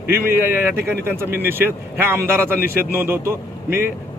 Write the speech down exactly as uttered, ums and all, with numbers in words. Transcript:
ही मी या- या ठिकाणी त्यांचा मी निषेध, ह्या आमदाराचा निषेध नोंदवतो मी.